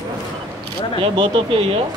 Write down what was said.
Yeah, both of you here.